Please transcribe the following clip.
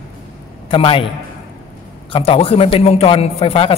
ทำไม คำตอบก็คือมันเป็นวงจรไฟฟ้ากระ